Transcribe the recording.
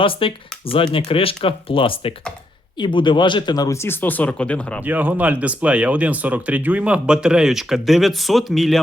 Пластик, задня кришка пластик. І буде важити на руці 141 грам. Діагональ дисплея 1,43 дюйма, батареючка 900 мА.